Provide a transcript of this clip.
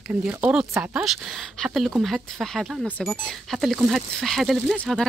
كندير اورو 19. حاط لكم هاد التفاح هذا، نصيبه حاط لكم هاد التفاح هذا البنات، هذا.